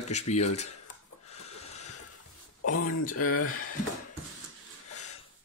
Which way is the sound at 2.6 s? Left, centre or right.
Left.